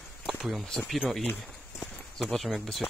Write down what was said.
Kupują Sepiro i zobaczą, jak bezpiecznie.